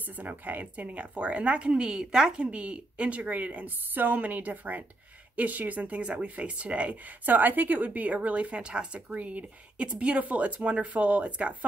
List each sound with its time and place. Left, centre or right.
0.0 s speech: right